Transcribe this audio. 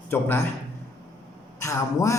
จบนะ ถามว่า